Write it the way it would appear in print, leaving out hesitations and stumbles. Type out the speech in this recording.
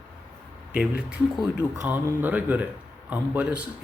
Devletin koyduğu kanunlara göre ambalajı.